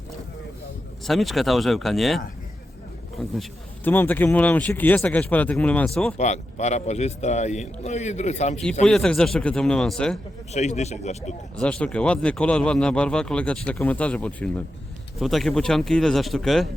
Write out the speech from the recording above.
Samiczka ta orzełka, nie? Tak. Tu mam takie mulemansiki, jest jakaś para tych mulemansów? Tak, para parzysta i no i drugi samczyk. I po ile tak za sztukę te mulemansy? 6 dyszek za sztukę. Za sztukę. Ładny kolor, ładna barwa, kolega czyta komentarze pod filmem. To takie bocianki ile za sztukę?